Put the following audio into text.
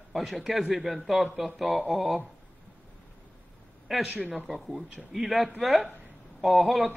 és a kezében tartotta a esőnek a kulcsa. Illetve a halat.